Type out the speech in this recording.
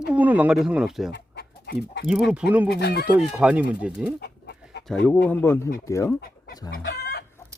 부분은 망가져도 상관없어요. 입으로 부는 부분부터 이 관이 문제지. 자, 요거 한번 해볼게요. 자.